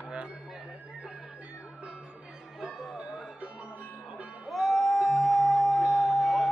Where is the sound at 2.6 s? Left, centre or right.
Centre.